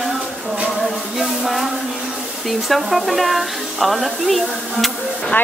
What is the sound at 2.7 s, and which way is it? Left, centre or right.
Speech, centre.